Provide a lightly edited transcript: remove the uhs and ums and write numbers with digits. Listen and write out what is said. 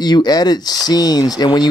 You edit scenes, and when you